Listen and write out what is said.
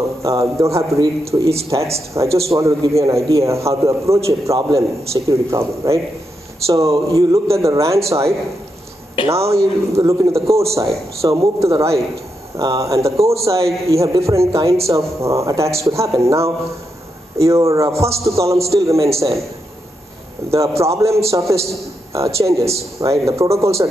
You don't have to read through each text. I just wanted to give you an idea how to approach a problem, security problem, right? So you looked at the RAN side. Now you look into the core side. So move to the right. And the core side, you have different kinds of attacks could happen. Now, your first two columns still remain same. The problem surface changes, right? The protocols are